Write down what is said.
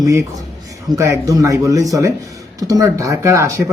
মেয়ে সংখ্যা একদম নাই বললেই চলে। তো তোমরা ঢাকার আশেপাশে।